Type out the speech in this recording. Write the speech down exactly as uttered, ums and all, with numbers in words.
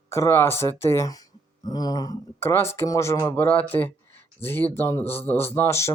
Красити. Краски можемо вибирати згідно з, з нашим.